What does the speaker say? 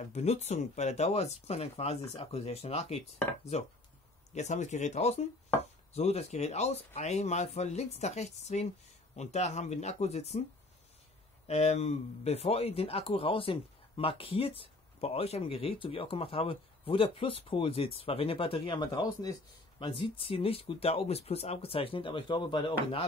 Benutzung, bei der Dauer sieht man dann quasi, dass der Akku sehr schnell nachgeht. So, jetzt haben wir das Gerät draußen. So, das Gerät aus, einmal von links nach rechts drehen und da haben wir den Akku sitzen. Bevor ihr den Akku rausnehmt, markiert bei euch am Gerät, so wie ich auch gemacht habe, wo der Pluspol sitzt. Weil wenn die Batterie einmal draußen ist, man sieht es hier nicht, gut, da oben ist Plus abgezeichnet, aber ich glaube bei der Original